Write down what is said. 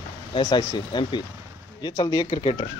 SIC MP। ये चल दिए क्रिकेटर।